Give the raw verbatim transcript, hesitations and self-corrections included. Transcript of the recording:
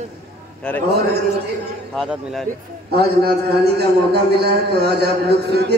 अरे और हाथ हाथ मिला। आज नाचखानी का मौका मिला है तो आज आप लोग सुन के।